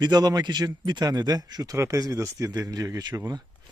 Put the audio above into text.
Vidalamak için, bir tane de şu trapez vidası diye deniliyor, geçiyor buna.